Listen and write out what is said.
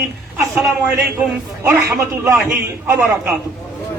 আসসালামু আলাইকুম ওয়া রাহমাতুল্লাহি ওয়া বারাকাতুহু।